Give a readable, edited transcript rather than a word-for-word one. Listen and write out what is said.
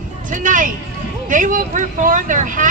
Tonight, they will perform their